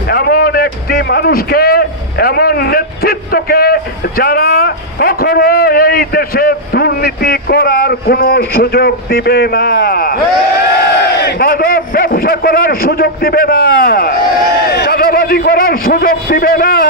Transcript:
এমন একটি মানুষকে, এমন নেতৃত্বকে যারা কখনো এই দেশে দুর্নীতি করার কোনো সুযোগ দিবে না, মাদক ব্যবসা করার সুযোগ দিবে না, চাঁদাবাজি করার সুযোগ দিবে না।